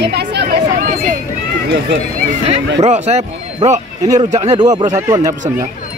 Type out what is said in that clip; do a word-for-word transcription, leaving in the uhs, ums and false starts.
Bakso, bakso, bakso. Bro, saya bro, ini rujaknya dua bro, satuan ya pesannya.